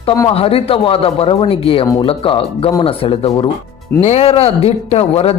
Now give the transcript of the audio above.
ತಮ್ಮ ಹರಿತವಾದ ಬರವಣಿಗೆಯ ಮೂಲಕ ಗಮನ ಸೆಳೆದವರು. ನೇರ ದಿಟ್ಟ ವರದಿ.